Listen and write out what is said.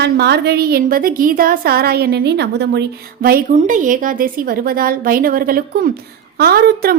மார்கழி என்பது கீதா சாராயணனின் அமுதமொழி. வைகுண்ட ஏகாதசி வருவதால் வைணவர்களுக்கும் ஆருத்ர.